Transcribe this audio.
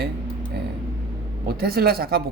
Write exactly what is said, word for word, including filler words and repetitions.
예. 뭐 테슬라 잠깐.